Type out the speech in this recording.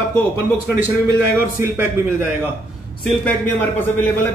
आपको open box condition में मिल जाएगा और सील पैक भी मिल जाएगा। सील पैक भी हमारे पास अवेलेबल है।